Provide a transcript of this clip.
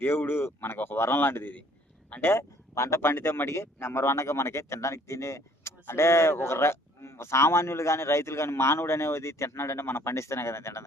దేవుడు మనకు ఒక వరం లాంటిది ఇది. అంటే పంట పండితే మటుకి నెంబర్ వన్గా మనకి తినడానికి తిని అంటే ఒక సామాన్యులు కానీ రైతులు కానీ మానవుడు అనేది తింటున్నాడంటే మనం పండిస్తేనే కదా తింటుంది.